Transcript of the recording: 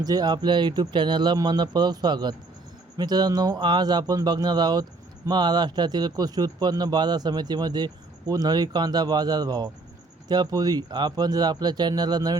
आपल्या यूट्यूब चॅनलला मनपूर्वक स्वागत. मित्रांनो, आज आपण बघणार आहोत महाराष्ट्रातील कृषी उत्पन्न बाजार समितीमध्ये उन्हाळी कांदा बाजारभाव. त्यापूर्वी आपण जर आपल्या चॅनलला नवीन